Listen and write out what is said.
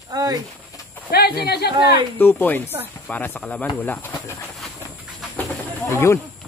Ay. 2 points para sa kalaban, wala. Ayun.